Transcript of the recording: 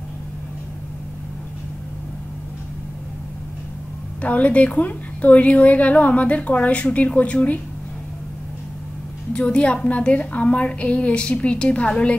তাহলে দেখুন তৈরি হয়ে গেল আমাদের কড়াইশুঁটির কচুরি। যদি আপনাদের আমার এই রেসিপিটি ভালো লেগে